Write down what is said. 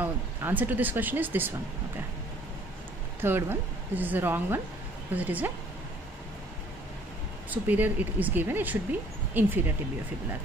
Now answer to this question is this one. Okay, third one, this is the wrong one because it is a superior, it is given, it should be inferior tibiofibular.